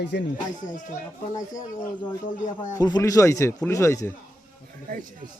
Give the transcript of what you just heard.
আইছে, আইছে, এখন আইছে, জল টল দিয়া পায়। পুলিশও আইছে, পুলিশও আইছে।